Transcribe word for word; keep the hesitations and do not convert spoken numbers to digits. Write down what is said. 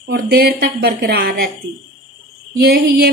और देर तक बरकरार रहती। ये ही ये।